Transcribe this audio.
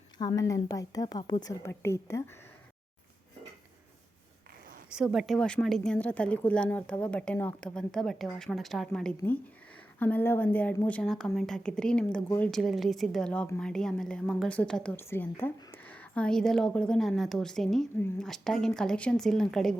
ಆಮೇಲೆ ನೆನಪಾಯ್ತು, ಪಾಪುದು ಸ್ವಲ್ಪ ಬಟ್ಟೆ ಇತ್ತು. ಸೊ ಬಟ್ಟೆ ವಾಶ್ ಮಾಡಿದ್ನಿ ಅಂದ್ರೆ ತಲೆ ಕೂದಲಾನು ಇರ್ತಾವೆ, ಬಟ್ಟೆನೂ ಆಗ್ತಾವಂತ ಬಟ್ಟೆ ವಾಶ್ ಮಾಡೋಕೆ ಸ್ಟಾರ್ಟ್ ಮಾಡಿದ್ನಿ. ಆಮೇಲೆ ಒಂದು ಎರಡು ಮೂರು ಜನ ಕಮೆಂಟ್ ಹಾಕಿದ್ರಿ, ನಿಮ್ಮದು ಗೋಲ್ಡ್ ಜ್ಯುವೆಲ್ರೀಸಿದ್ದು ಲಾಗ್ ಮಾಡಿ, ಆಮೇಲೆ ಮಂಗಳಸೂತ್ರ ತೋರಿಸ್ರಿ ಅಂತ. ಇದೇ ಲಾಗ್ ಒಳಗೆ ನಾನು ತೋರಿಸೀನಿ. ಅಷ್ಟಾಗೇನು ಕಲೆಕ್ಷನ್ಸ್ ಇಲ್ಲ ನನ್ನ ಕಡೆ.